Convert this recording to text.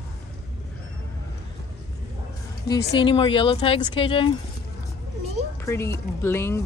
Do you see any more yellow tags, KJ? Me? Pretty bling.